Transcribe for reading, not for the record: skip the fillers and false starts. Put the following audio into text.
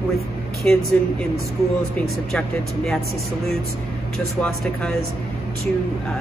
With kids in schools being subjected to Nazi salutes, to swastikas, to